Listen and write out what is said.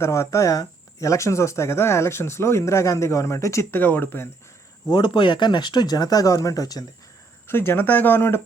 తర్వాత ఎలక్షన్స్ వస్తాయి కదా, ఆ ఎలక్షన్స్లో ఇందిరాగాంధీ గవర్నమెంట్ చిత్తుగా ఓడిపోయింది. ఓడిపోయాక నెక్స్ట్ జనతా గవర్నమెంట్ వచ్చింది. సో ఈ జనతా గవర్నమెంట్